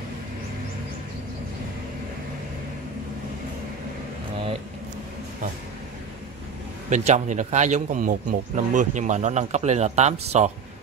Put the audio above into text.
Đấy. Bên trong thì nó khá giống con 1150 nhưng mà nó nâng cấp lên là 8 sò.